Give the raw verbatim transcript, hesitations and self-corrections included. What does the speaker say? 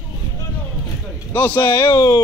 Dove sei? Oh!